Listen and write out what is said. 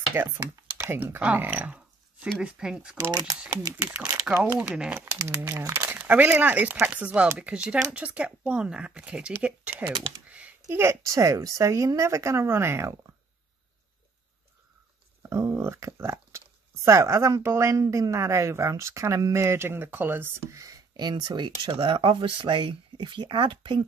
Get some pink on here. See, this pink's gorgeous. It's got gold in it. Yeah. I really like these packs as well because you don't just get one applicator, you get two. You get two, so you're never going to run out. Oh, look at that. So as I'm blending that over, I'm just kind of merging the colours into each other. Obviously, if you add pink